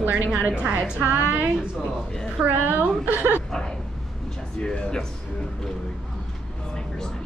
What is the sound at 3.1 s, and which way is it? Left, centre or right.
Speech, right.